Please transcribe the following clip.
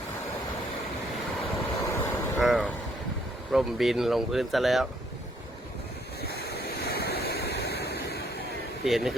อ้าว ร่มบินลงพื้นซะแล้ว ที่เห็นนี่คือ